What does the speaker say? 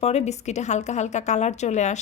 পরে বিস্কিটে হালকা হালকা কালার চলে আসে।